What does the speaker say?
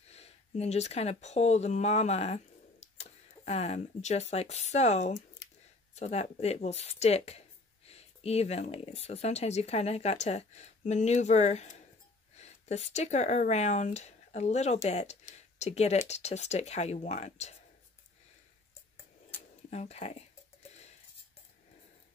And then just kind of pull the mama just like so, so that it will stick evenly. So sometimes you kind of got to maneuver the sticker around a little bit to get it to stick how you want. Okay.